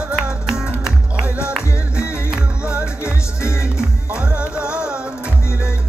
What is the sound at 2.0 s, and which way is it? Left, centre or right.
Music, left.